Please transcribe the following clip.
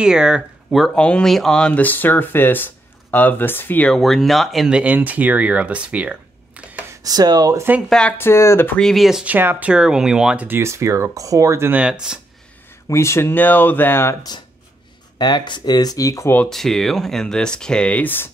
Here, we're only on the surface of the sphere. We're not in the interior of the sphere. So think back to the previous chapter when we want to do spherical coordinates. We should know that x is equal to, in this case,